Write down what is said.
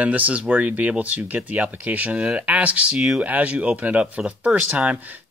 And this is where you'd be able to get the application. And it asks you, as you open it up for the first time,